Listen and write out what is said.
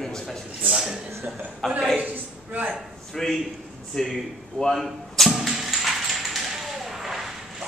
Special if you like. Okay. Well, no, it's just, right. 3, 2, 1.